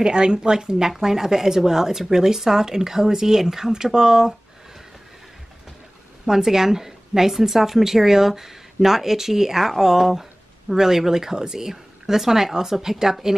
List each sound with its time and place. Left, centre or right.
0.0 s a woman's voice: right
6.2 s a woman's voice: centre